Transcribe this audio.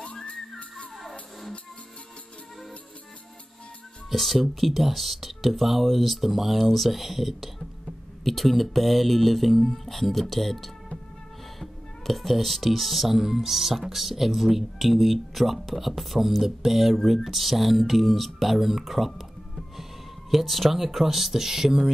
A silky dust devours the miles ahead, between the barely living and the dead. The thirsty sun sucks every dewy drop up from the bare-ribbed sand dune's barren crop. Yet strung across the shimmering